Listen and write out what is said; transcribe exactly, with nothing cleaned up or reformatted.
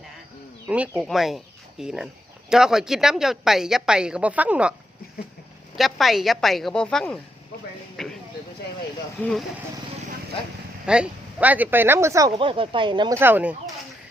มีกกไม้ปีนั้นแต่ว่าข่อยคิดน้ำอย่าไปอย่าไปก็บ่ฟังเนาะ อย่าไปอย่าไปก็บ่ฟัง ก็ไปเดี๋ยวไปใส่ไว้แล้ว ไปว่าสิไปน้ำมื้อเช้าก็บ่ให้ข่อยไปน้ำมื้อเช้านี่